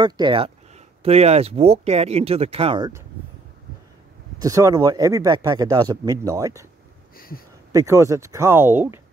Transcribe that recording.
Worked out, Theo's walked out into the current, decided what every backpacker does at midnight, because it's cold.